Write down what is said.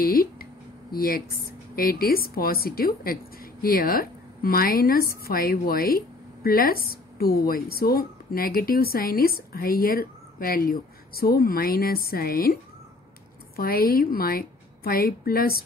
8x. 8 is positive x. Here minus 5y plus 2y. So negative sign is higher value. So minus sign 5 plus.